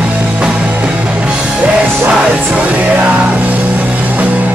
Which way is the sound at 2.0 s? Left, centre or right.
Right.